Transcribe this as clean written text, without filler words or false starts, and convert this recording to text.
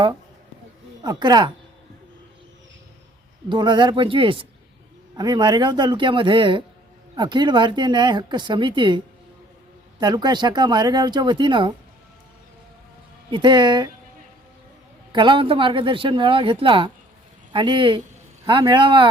11/2025 आम्ही मारेगाव तालुक्यामध्ये अखिल भारतीय न्याय हक्क समिती तालुका शाखा मारेगावच्या वतीनं इथे कलावंत मार्गदर्शन मेळावा घेतला आणि हा मेळावा.